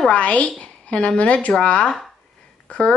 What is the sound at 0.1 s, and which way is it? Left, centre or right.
Speech, left.